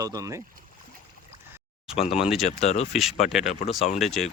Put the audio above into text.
అవుతుంది. కొంతమంది చెప్తారు ఫిష్ పట్టేటప్పుడు సౌండే.